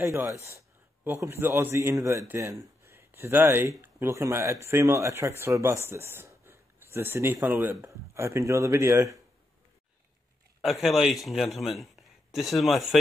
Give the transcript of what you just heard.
Hey guys, welcome to the Aussie Invert Den. Today we're looking at female Atrax robustus, the Sydney funnel web. I hope you enjoy the video. Okay ladies and gentlemen, this is my